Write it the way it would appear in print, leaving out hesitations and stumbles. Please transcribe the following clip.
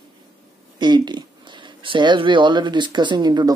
80. So as we already discussing into the